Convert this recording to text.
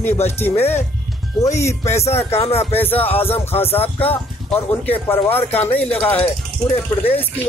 University में कोई पैसा काना पैसा आजम खान साहब का और उनके परिवार का नहीं लगा है। पूरे प्रदेश की।